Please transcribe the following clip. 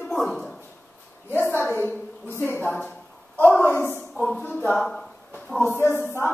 Monitor. Yesterday we said that always computer process some.